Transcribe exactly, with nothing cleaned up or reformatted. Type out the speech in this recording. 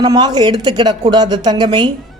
எடுத்துக்கிடக்கூடாது தங்கமே.